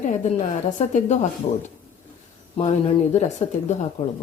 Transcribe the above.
ಅದನ್ನು ರಸ ತೆಗೆದು ಹಾಕ್ಬೋದು. ಮಾವಿನ ಹಣ್ಣಿದು ರಸ ತೆಗೆದು ಹಾಕೊಳ್ಬೋದು.